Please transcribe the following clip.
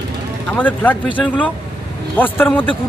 আমাদের ফ্ল্যাগ ফেস্টুনগুলো বস্তার মধ্যে।